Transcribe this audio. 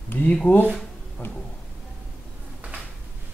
미국, 아이고.